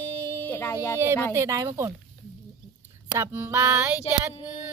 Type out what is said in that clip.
ទេដៃយ៉ាទេដៃ មកទេដៃមកកូនសប្បាយចិត្ត។